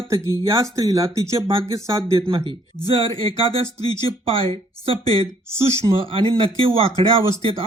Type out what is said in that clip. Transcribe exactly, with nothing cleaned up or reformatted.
की या स्त्रीला तिचे भाग्य साथ देत नाही. जर एखाद्या स्त्रीचे पाय सफेद, सूक्ष्म आणि नखे वाकड्या अवस्थेत.